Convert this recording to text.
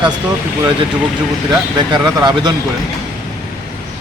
দরখাস্ত ত্রিপুরা রাজ্যের যুবক যুবতীরা, বেকাররা তারা আবেদন করেন।